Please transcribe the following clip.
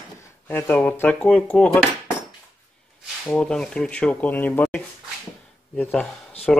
Это вот такой коготь. Вот он крючок, он небольшой. Где-то 40.